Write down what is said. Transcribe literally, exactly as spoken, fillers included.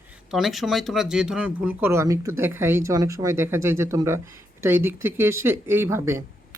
তো অনেক সময় তোমরা যে ধরনের ভুল করো, আমি একটু দেখাই যে অনেক সময় দেখা যায় যে তোমরা এটা এই দিক থেকে এসে এইভাবে।